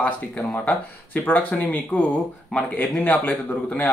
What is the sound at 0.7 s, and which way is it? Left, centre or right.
Speech, left.